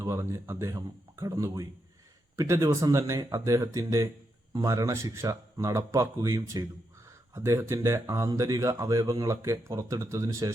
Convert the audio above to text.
പറഞ്ഞ് അദ്ദേഹം കടന്നുപോയി. പിറ്റേ ദിവസം തന്നെ അദ്ദേഹത്തിന്റെ മരണശിക്ഷ നടപ്പാക്കുകയും ചെയ്തു. അദ്ദേഹത്തിന്റെ ആന്തരിക അവയവങ്ങളൊക്കെ പുറത്തെടുത്തതിന് ശേഷം.